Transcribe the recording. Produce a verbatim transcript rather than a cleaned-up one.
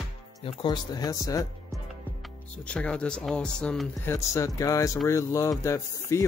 And of course the headset. So check out this awesome headset, guys. I really love that feel.